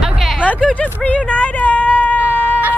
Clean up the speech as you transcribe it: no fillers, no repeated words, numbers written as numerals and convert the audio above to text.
Okay. Look who just reunited!